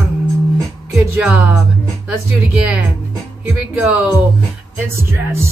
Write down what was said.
Good job. Let's do it again. Here we go. And stretch.